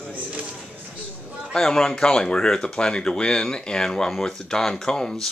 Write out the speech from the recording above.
Hi, I'm Ron Colling. We're here at the Planning to Win, and I'm with Don Combs.